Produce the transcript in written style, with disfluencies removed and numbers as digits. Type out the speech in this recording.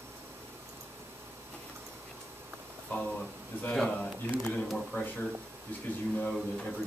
Follow up, is that, do you think there's any more pressure just because you know that every